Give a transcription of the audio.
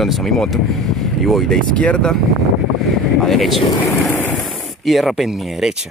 Donde está mi moto y voy de izquierda a derecha y derrapé en mi derecha.